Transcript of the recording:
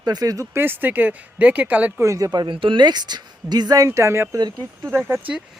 আপনার Facebook page থেকে দেখে কালেক্ট করে নিতে পারবেন। তো নেক্সট ডিজাইনটা আমি আপনাদেরকে একটু দেখাচ্ছি।